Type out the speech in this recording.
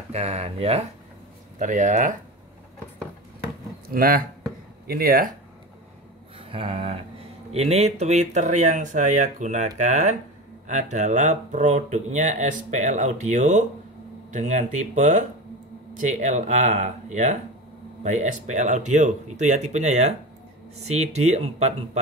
Kan ya. Bentar ya. Nah, ini ya. Nah, ini tweeter yang saya gunakan adalah produknya SPL Audio dengan tipe CLA ya. By SPL Audio itu ya tipenya ya. CD44.